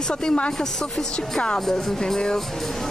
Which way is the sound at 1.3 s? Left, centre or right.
Centre.